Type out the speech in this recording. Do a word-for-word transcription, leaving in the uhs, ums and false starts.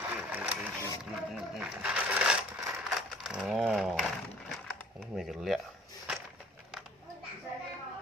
អូ នេះមានកលៈ។